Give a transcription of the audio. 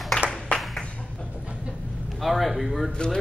All right, we were delivering.